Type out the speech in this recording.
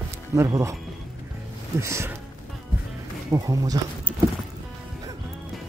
なるほど。よし。もうほんまじゃ。